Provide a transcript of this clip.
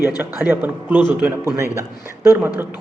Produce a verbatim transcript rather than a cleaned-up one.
याच्या खाली आपण क्लोज होतोय ना पुन्हा एकदा, तर मात्र.